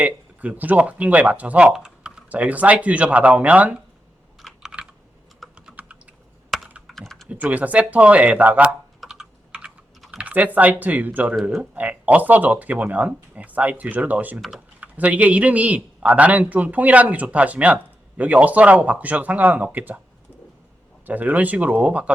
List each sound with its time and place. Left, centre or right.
0.0 s a man's voice: centre
4.4 s computer keyboard: centre
5.5 s typing: centre
6.5 s computer keyboard: centre
6.8 s typing: centre
7.3 s speech: centre
9.0 s typing: centre
9.5 s typing: centre
10.2 s a man's voice: centre
21.1 s a man's voice: centre